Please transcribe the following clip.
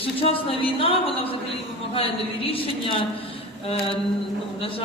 Сучасна війна, вона взагалі вимагає нові рішення. Ну, на жаль.